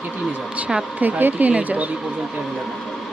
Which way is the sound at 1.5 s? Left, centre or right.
Right.